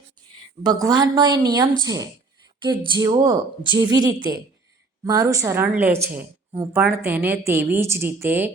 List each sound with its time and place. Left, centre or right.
0.6 s a woman's voice: centre